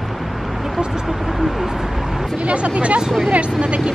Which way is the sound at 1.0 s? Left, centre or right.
Centre.